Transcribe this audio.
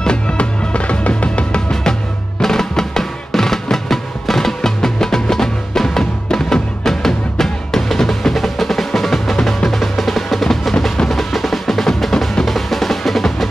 (no speech)